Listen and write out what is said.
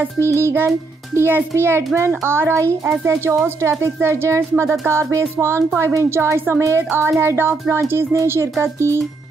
SP legal, DSP admin, RI, SHOs, traffic sergeants, मददगार base 15 in charge समेत all head of branches ने शिरकत की।